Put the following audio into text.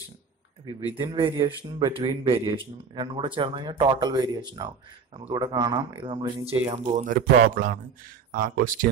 Within വേരിയേഷനും between വേരിയേഷനും രണ്ടും കൂടെ ചേർന്ന് കഴിഞ്ഞാൽ ടോട്ടൽ വേരിയേഷൻ ആവും. നമുക്കിവിടെ കാണാം, ഇത് നമ്മളിനി ചെയ്യാൻ പോകുന്ന ഒരു പ്രോബ്ലമാണ്. ആ ക്വസ്റ്റ്യൻ.